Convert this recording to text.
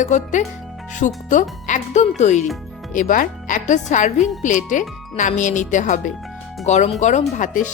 করতে শুক্তো একদম তৈরি। এবার একটা সার্ভিং প্লেটে নামিয়ে নিতে হবে। গরম গরম ভাতের।